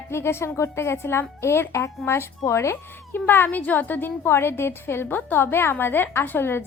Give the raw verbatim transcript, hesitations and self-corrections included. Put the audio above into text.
Application করতে গেছিলাম, এর এক মাস পরে কিংবা আমি যতদিন পরে ডেট ফেলবো তবে আমাদের আসল।